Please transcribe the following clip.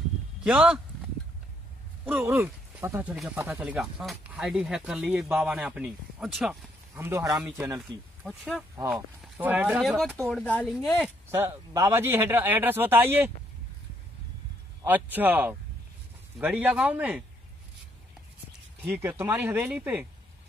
क्या? अरे अरे पता चल गया, पता चल गया। आईडी हैक कर ली एक बाबा ने अपनी। अच्छा। हम दो हरामी चैनल की। अच्छा। हाँ तो एड्रेस को तोड़ डालेंगे। सर बाबा जी एड्रेस बताइए। अच्छा गड़िया गांव में, ठीक है, तुम्हारी हवेली पे।